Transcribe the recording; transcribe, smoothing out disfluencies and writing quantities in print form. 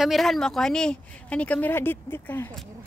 Kamerahan mo ako, hani. Hani, kamera dito ka.